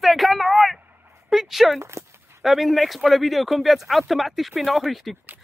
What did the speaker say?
Den Kanal! Bitteschön! Wenn nächstes Mal ein Video kommt, wird's automatisch benachrichtigt.